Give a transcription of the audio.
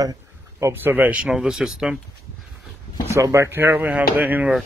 Observation of the system. So back here we have the inverter.